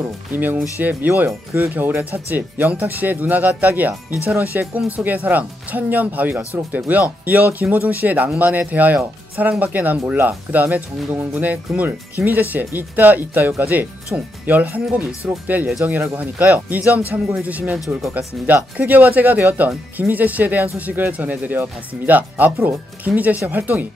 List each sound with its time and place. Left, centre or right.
0.0 s speech: right
17.7 s speech: centre
18.1 s speech: right